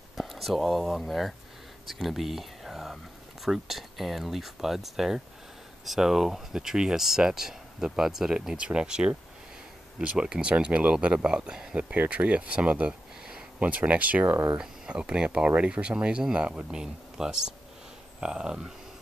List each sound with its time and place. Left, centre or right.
0.1 s speech: centre
11.7 s speech: right
14.3 s speech: right
14.6 s speech: centre